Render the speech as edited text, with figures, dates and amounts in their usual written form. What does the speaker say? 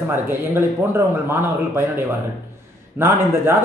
இருக்கு. எங்களை போன்ற உங்கள் மாணவர்கள் பயனடைவார்கள். நான் இந்த ஜாதக